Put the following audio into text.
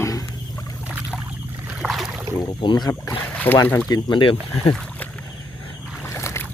อยู่กับผมนะครับพวานทำกินเหมือนเดิม